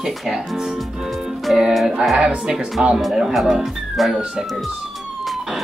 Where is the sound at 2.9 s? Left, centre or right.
Centre.